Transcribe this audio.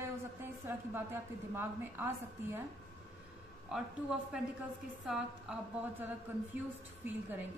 हो सकते हैं, इस तरह की बातें आपके दिमाग में आ सकती है। और 2 ऑफ पेंटिकल्स के साथ आप बहुत ज़्यादा कंफ्यूज्ड फील करेंगे।